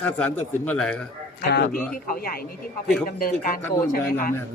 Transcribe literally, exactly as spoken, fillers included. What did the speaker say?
ถ้าศาลตัดสินเมื่อไหร่ก็ หมายถึงที่ที่เขาใหญ่นี่ที่เขาไปดำเนินการโกงใช่ไหมคะ เนี่ย